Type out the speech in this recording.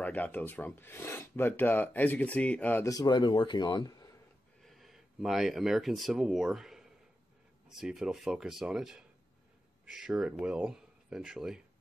I got those from. But as you can see, this is what I've been working on. My American Civil War. Let's see if it'll focus on it. Sure it will, eventually.